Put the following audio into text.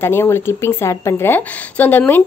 தனியாக உங்களுக்கு clippings add பண்ணுறேன். ஸோ அந்த மின்ட்